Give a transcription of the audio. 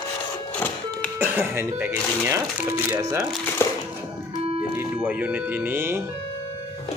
Ini packagingnya seperti biasa. Jadi dua unit ini.